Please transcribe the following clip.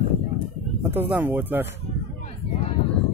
Hát az nem volt les.